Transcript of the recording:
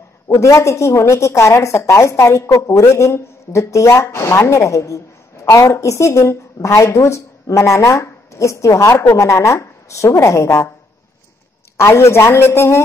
उदया तिथि होने के कारण 27 तारीख को पूरे दिन द्वितीया मान्य रहेगी और इसी दिन भाई दूज मनाना, इस त्योहार को मनाना शुभ रहेगा। आइए जान लेते हैं।